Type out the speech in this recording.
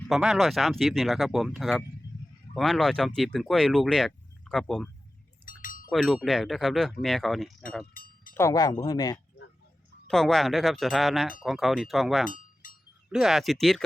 ประมาณ130นี่แหละครับผมนะครับ ประมาณ130เป็นกล้วยลูกแรกครับผม กล้วยลูกแรกนะครับเด้อแม่เขานี่นะครับท้องว่างบ่ให้แม่ ท้องว่างเด้อครับ สถานะของเขานี่ท้องว่าง หรืออาจสิติด